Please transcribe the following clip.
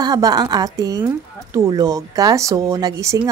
Haba ang ating tulog. Kaso, nagising.